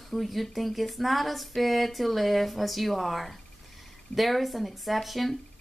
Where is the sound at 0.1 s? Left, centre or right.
Centre.